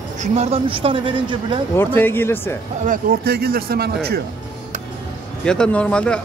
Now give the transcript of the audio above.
Şunlardan 3 tane verince bile ortaya gelirse. Evet, ortaya gelirse hemen açıyor. Ya da normalde.